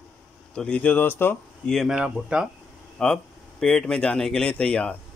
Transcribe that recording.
तो लीजिए दोस्तों, ये मेरा भुट्टा अब पेट में जाने के लिए तैयार।